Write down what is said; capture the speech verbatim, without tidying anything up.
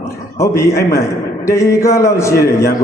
ဟုတ်ပြီအဲ့မှာတဧကလောက်ရှိတဲ့ရန်